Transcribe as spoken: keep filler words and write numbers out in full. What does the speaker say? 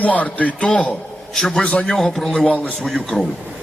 Вартий того, щоб ви за нього проливали свою кров.